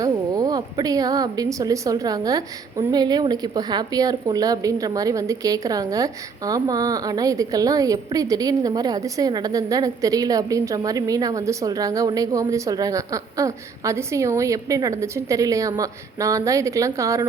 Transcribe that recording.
ஓ அப்படியா அப்படின்னு சொல்லி சொல்கிறாங்க. உண்மையிலேயே உனக்கு இப்போ ஹாப்பியாக இருக்கும்ல அப்படின்ற மாதிரி வந்து கேட்குறாங்க. ஆமாம், ஆனால் இதுக்கெல்லாம் எப்படி திடீர்னு இந்த மாதிரி அதிசயம் நடந்ததுன்னு தான் எனக்கு தெரியல அப்படின்ற மாதிரி மீனா வந்து சொல்கிறாங்க. உடனே கோமதி சொல்கிறாங்க, அதிசயம் எப்படி நடந்துச்சுன்னு தெரியலையாம்மா, நான் தான் இதுக்கெல்லாம் காரணம்.